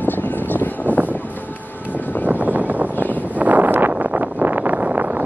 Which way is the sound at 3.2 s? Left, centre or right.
Right.